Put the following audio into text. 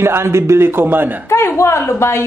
In unbiblical manner, Ka iworo Lubanga i.